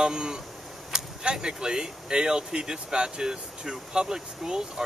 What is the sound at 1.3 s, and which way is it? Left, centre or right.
Speech, right.